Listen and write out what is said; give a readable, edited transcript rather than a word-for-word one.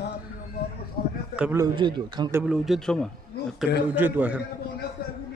Qiblo ujeed kan, qiblo ujeed soo ma? Qiblo ujeed waa kan.